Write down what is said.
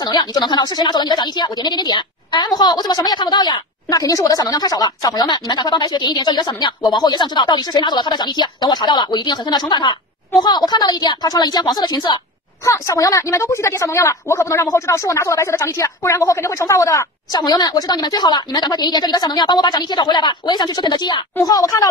小能量，你就能看到是谁拿走了你的奖励贴。我点点点点点。哎，母后，我怎么什么也看不到呀？那肯定是我的小能量太少了。小朋友们，你们赶快帮白雪点一点这里的小能量，我王后也想知道到底是谁拿走了她的奖励贴。等我查到了，我一定狠狠的惩罚他。母后，我看到了一点，她穿了一件黄色的裙子。哼，小朋友们，你们都不许再点小能量了，我可不能让母后知道是我拿走了白雪的奖励贴，不然母后肯定会惩罚我的。小朋友们，我知道你们最好了，你们赶快点一点这里的小能量，帮我把奖励贴找回来吧，我也想去吃肯德基呀。母后，我看到。